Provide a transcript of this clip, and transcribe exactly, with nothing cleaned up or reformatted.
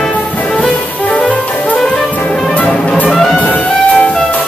(no speech)